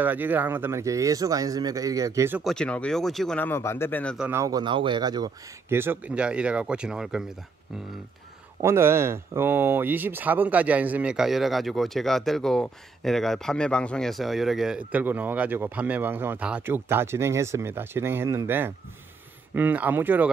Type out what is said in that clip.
이걸 하는 것 때문에 계속 아니습니까? 이렇게 계속 꽃이 나오고 요거 지고 나면 반대편에 또 나오고 나오고 해가지고 계속 이제 이래가 꽃이 나올 겁니다. 오늘 24번까지 아니습니까? 이래가지고 제가 들고 이래가 판매 방송에서 여러 개 들고 나와가지고 판매 방송을 다 쭉 다 진행했습니다. 진행했는데 아무쪼록.